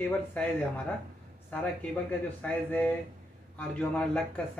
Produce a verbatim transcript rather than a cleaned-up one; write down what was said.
Cable size है हमारा, सारा केबल का जो साइज़ है और जो हमारा लग का।